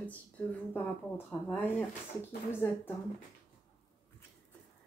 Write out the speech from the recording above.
Un petit peu vous par rapport au travail, ce qui vous attend.